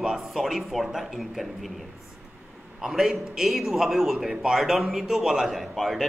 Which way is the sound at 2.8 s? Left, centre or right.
Centre.